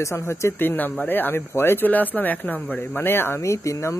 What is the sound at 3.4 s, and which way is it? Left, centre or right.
Speech, left.